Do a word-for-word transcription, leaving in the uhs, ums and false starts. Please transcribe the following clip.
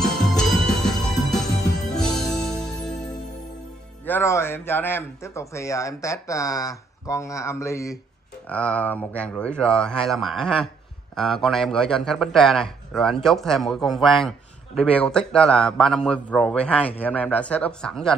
Dạ rồi, em chào anh em. Tiếp tục thì em test uh, con ampli một ngàn rưỡi R hai La Mã ha. À, con này em gửi cho anh khách Bến Tre này, rồi anh chốt thêm một con vang đê bê Acoustic đó là ba năm mươi Pro vê hai, thì hôm nay em đã set up sẵn cho anh.